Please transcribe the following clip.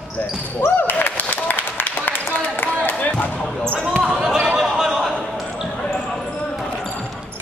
靚波。